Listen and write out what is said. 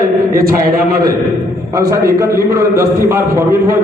એ છાયડામાં રહે. હવે સાહેબ, એક જ લીમડો અને 10થી 12 ફોર વ્હીલ હોય.